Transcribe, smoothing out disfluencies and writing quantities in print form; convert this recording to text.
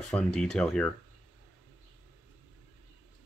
Fun detail here.